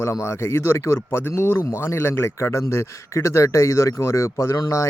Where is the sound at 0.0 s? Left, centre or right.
Left.